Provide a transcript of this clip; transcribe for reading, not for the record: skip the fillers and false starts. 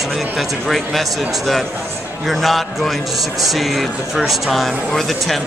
And I think that's a great message that you're not going to succeed the first time or the 10th.